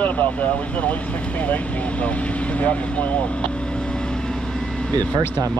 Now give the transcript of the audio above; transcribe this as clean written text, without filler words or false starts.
About that. We said at least 16, 18, so should be happy with 21. Be the first time.